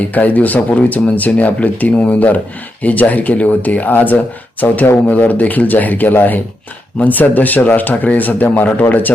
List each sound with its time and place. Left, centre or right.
0.0 s speech: left